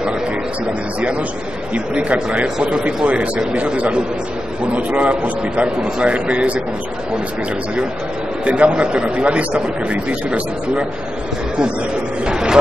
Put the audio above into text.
Para que si la necesidad nos implica traer otro tipo de servicios de salud con otro hospital, con otra EPS, con especialización, tengamos la alternativa lista porque el edificio y la estructura cumplen.